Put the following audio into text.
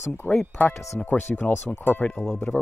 Some great practice. And of course, you can also incorporate a little bit of a